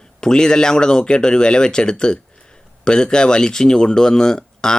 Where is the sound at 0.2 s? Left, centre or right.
Centre.